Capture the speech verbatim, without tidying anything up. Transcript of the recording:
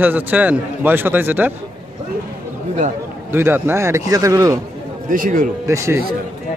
যাচ্ছেন, বয়স কত হয়েছে এটা? দুই দাঁত না? এটা কি জাতের গরু? দেশি গরু। দেশি।